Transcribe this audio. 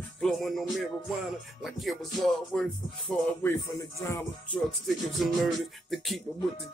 Blowing on marijuana like it was all worth it. Far away from the drama, drug stickers and murders to keep it with the